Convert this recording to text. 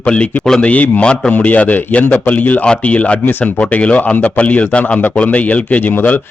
பள்ளிக்கு குழந்தையை மாற்ற முடியாது. எந்த பள்ளியில் RTயில் அட்மிஷன் போட்டீங்களோ அந்த பள்ளியில் தான் அந்த குழந்தை LKG முதல்